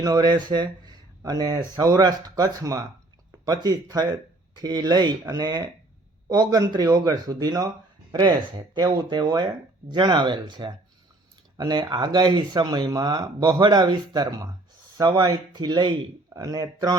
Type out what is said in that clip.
રહેશે અને સૌરાષ્ટ્ર કચ્છમાં 25થી લઈ અને 29 ઓગસ્ટ સુધીનો રહેશે તેવું તેઓએ જણાવેલ છે. અને આગાહી સમયમાં બહોળા વિસ્તારમાં 1.25 ઇંચથી લઈ અને 3.